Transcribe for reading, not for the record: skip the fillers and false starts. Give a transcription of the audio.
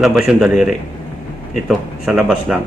Labas yung daliri. Ito, sa labas lang.